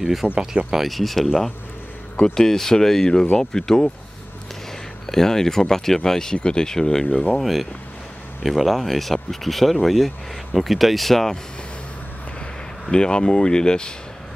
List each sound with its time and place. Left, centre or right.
0.0 s speech: centre
0.8 s speech: centre
2.1 s speech: centre
5.0 s speech: centre
7.3 s speech: centre
12.9 s speech: centre